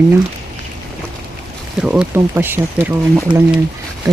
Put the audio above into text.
Na. Pero autumn pa siya, pero maulan na.